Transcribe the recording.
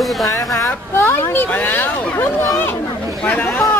สุดท้ายครับ เฮ้ยมี ไปแล้ว ไปแล้ว